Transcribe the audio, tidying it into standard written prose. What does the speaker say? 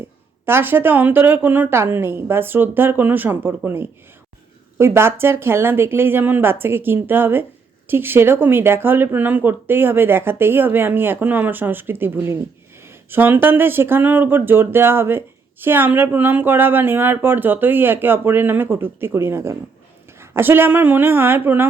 তার সাথে অন্তরের কোনো টান নেই বা শ্রদ্ধার কোনো সম্পর্ক নেই। ওই বাচ্চার খেলনা দেখলেই যেমন বাচ্চাকে কিনতে হবে, ঠিক সেরকমই দেখা হলে প্রণাম করতেই হবে, দেখাতেই হবে আমি এখনও আমার সংস্কৃতি ভুলিনি। সন্তানদের শেখানোর উপর জোর দেওয়া হবে, সে আমরা প্রণাম করা বা নেওয়ার পর যতই একে অপরের নামে কটূক্তি করি না কেন। আসলে আমার মনে হয় প্রণাম।